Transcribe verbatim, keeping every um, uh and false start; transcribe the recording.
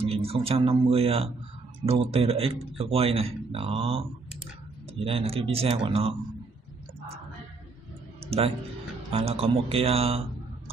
Nghìn không trăm năm mươi đô tê rờ ích Airway này. Đó, thì đây là cái video của nó đây, và nó có một cái uh,